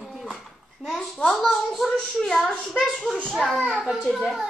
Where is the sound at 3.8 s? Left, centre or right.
Centre.